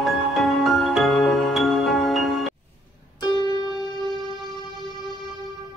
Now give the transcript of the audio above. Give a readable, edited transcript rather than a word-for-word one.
(no speech)